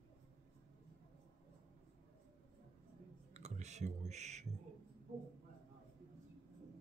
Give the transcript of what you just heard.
Красивущий.